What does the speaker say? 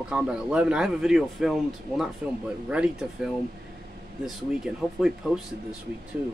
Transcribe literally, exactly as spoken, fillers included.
Kombat eleven. I have a video filmed, well not filmed, but ready to film this week, and hopefully posted this week too.